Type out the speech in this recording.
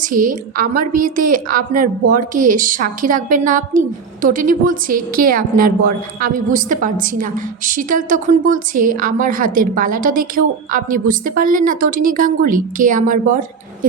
আমার বিয়েতে আপনার বরকে সাক্ষী রাখবেন না আপনি? তটিনী বলছে, কে আপনার বর? আমি বুঝতে পারছি না। শীতল তখন বলছে, আমার হাতের বালাটা দেখেও আপনি বুঝতে পারলেন না তটিনী গাঙ্গুলি কে আমার বর?